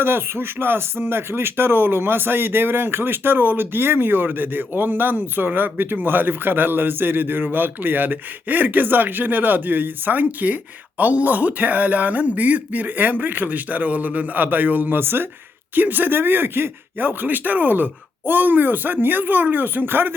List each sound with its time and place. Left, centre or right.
0.0 s speech: right